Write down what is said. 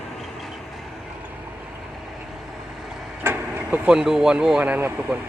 ทุกคนดูวอลโว่คันนั้นครับทุกคน